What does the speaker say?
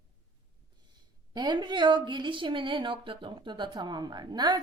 Embriyo gelişimini nokta noktada tamamlar. Nerede?